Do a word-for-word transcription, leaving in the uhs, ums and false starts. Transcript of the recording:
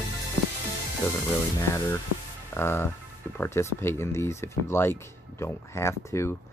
Doesn't really matter. Uh, you can participate in these if you like. You don't have to.